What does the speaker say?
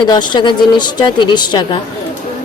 10 টাকার জিনিসটা 30 টাকা।